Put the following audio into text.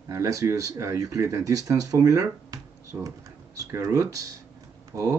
Let's use Euclidean distance formula. So square root of